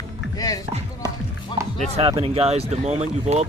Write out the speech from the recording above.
It's happening, guys. The moment you've all